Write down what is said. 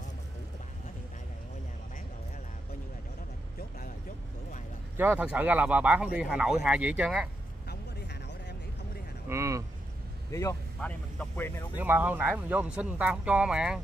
Mà cũ của bà ở hiện tại là ngôi nhà mà bán rồi á, là coi như là chỗ đó là chốt lại rồi, chốt cửa ngoài rồi. Chứ thật sự ra là bà không đi Hà Nội Hà gì hết trơn á. Không có đi Hà Nội đâu, em nghĩ không có đi Hà Nội. Ừ. Đi vô. Bà này mình độc quyền này luôn. Nhưng mà hồi nãy mình vô mình xin người ta không cho mà.